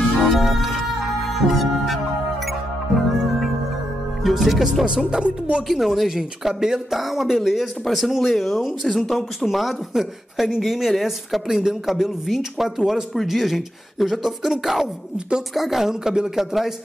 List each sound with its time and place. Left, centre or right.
0.2 s music: centre
1.3 s speech: centre
4.2 s speech: centre
4.8 s speech: centre
5.7 s speech: centre
15.1 s a woman's voice: centre
15.5 s speech: centre